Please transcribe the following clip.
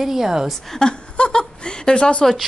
Videos. There's also a